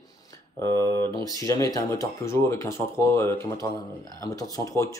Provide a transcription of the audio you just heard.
Donc si jamais tu as un moteur Peugeot avec un 103, avec un moteur de 103 et que tu